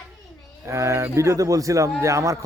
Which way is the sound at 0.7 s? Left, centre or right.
Right.